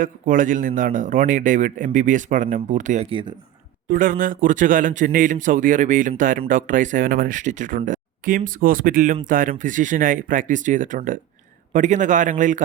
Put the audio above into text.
കോളേജിൽ നിന്നാണ് Roni David MBBS പഠനം പൂർത്തിയാക്കിയത്. തുടർന്ന് കുറച്ചുകാലം ചെന്നൈയിലും സൗദി അറേബ്യയിലും താരം ഡോക്ടറായി സേവനമനുഷ്ഠിച്ചിട്ടുണ്ട്. കിംസ് ഹോസ്പിറ്റലിലും താരം ഫിസിഷ്യനായി പ്രാക്ടീസ് ചെയ്തിട്ടുണ്ട്. പഠിക്കുന്ന കാലങ്ങളിൽ.